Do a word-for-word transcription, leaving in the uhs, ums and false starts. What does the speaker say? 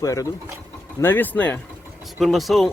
Попереду. Навісне з примусовим.